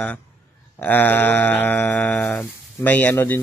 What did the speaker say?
May ano din.